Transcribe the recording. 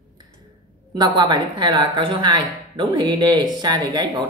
Chúng ta qua bài tiếp theo là câu số 2. Đúng thì ghi D, sai thì gáy vào.